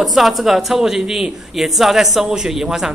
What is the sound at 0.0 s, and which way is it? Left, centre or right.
Speech, centre.